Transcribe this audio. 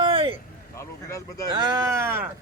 ચાલુ કર્યા બધા. હા.